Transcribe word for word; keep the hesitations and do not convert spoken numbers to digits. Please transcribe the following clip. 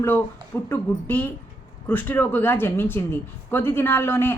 పుట్టుగుడ్డి, కుష్ఠురోగిగా జన్మించింది. కొద్ది దినాల్లోనే.